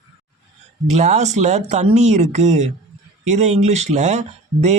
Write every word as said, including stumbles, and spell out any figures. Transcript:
கிளாஸில் தண்ணி இருக்குது. இதை இங்கிலீஷில்.